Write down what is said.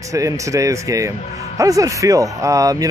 In today's game. How does that feel?